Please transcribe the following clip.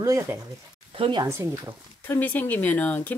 눌러야 돼요. 틈이 안 생기도록. 틈이 생기면은.